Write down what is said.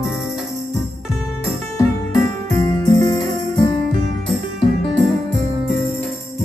(no speech)